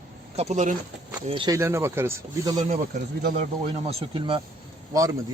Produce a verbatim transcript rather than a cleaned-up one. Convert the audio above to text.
Kapıların e, şeylerine bakarız, vidalarına bakarız. Vidalarda oynama, sökülme var mı diye.